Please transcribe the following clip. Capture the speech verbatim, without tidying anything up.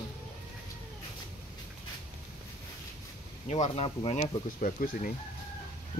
Ini warna bunganya bagus-bagus ini.